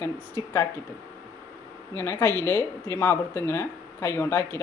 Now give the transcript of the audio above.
സ്റ്റിക്കാക്കിയിട്ട് ഇങ്ങനെ കയ്യിൽ ഇത്തിരി മാവെടുത്ത് ഇങ്ങനെ കൈ കൊണ്ടാക്കിയിട്ട്.